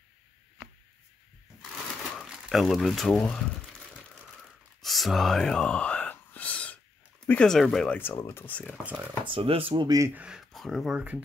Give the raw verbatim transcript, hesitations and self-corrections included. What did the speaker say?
Elemental Scions. Because everybody likes Elemental Scions. So this will be part of our